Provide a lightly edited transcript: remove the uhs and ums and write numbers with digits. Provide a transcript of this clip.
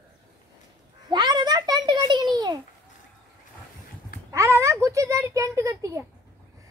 வேற ஏதாவது டென்ட் கட்டிக்க, நீங்க வேற ஏதாவது குச்சி தேடி டென்ட் கட்டிக்க.